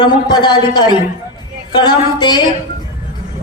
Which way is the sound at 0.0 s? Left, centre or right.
Centre.